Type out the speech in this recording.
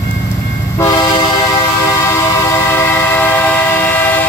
(no speech)